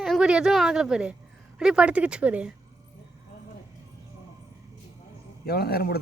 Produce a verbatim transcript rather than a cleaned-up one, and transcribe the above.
அங்கே ஒரு எதுவும் ஆகலை பாரு, அப்படியே படுத்துக்கிச்சு பாரு. எவ்வளோ நேரம் போடு.